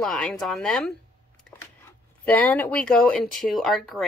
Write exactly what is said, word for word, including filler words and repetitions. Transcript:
Lines on them. Then we go into our gray.